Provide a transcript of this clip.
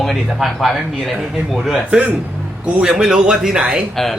งไงดิสะพานควายไม่มีอะไรที่ให้มูด้วย ซึ่งกูยังไม่รู้ว่าที่ไหน